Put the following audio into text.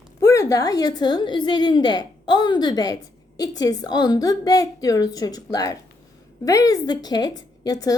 Burada yatağın üzerinde. On the bed. It is on the bed diyoruz çocuklar. Where is the cat? Yatağın